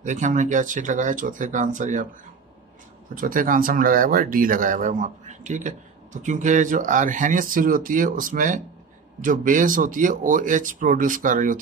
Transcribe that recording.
देखिए हमने क्या चीज लगाया चौथे का आंसर यहाँ पे, तो चौथे का आंसर हमने लगाया हुआ है डी लगाया हुआ है वहाँ पे, ठीक है। तो क्योंकि जो आरहेनियस थ्योरी होती है उसमें जो बेस होती है OH प्रोड्यूस कर रही होती है।